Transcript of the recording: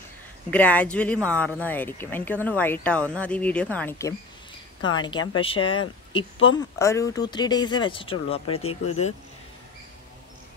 Gradually മാറുന്നതായിരിക്കും. എനിക്ക് തോന്നുന്നു white ആവുന്നു. അത് ഈ വീഡിയോ കാണിക്കാം. പക്ഷേ ഇപ്പം ഒരു 2-3 ഡേയ്സേ വെച്ചിട്ടുള്ളൂ. അപ്പോഴത്തേക്കും ഇത്.